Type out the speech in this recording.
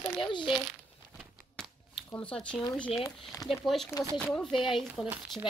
Peguei o G. Como só tinha um G, depois que vocês vão ver aí, quando eu tiver.